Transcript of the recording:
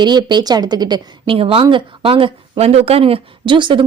பெரிய பேச்சா எடுத்துக்கிட்டு. நீங்க வாங்க வாங்க வந்து உட்காருங்க, ஜூஸ் எதுவும்.